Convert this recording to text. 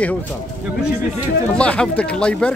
الله يحفظك، الله يبارك.